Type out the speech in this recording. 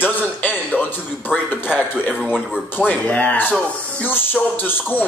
Doesn't end until you break the pact with everyone you were playing with. So you show up to school.